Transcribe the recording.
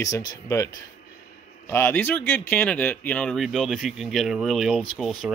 Decent, but these are a good candidate, you know, to rebuild if you can get a really old school